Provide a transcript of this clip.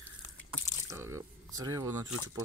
Evo ga, crevo, znači tu ću.